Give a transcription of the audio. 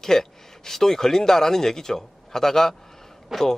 시동이 걸린다라는 얘기죠. 하다가 또.